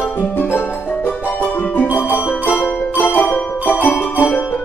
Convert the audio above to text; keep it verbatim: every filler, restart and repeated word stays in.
(no speech)